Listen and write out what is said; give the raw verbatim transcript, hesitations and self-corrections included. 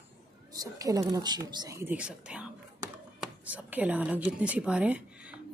सबके अलग अलग शेप्स हैं, ये देख सकते हैं आप, सबके अलग अलग जितने सितारे हैं।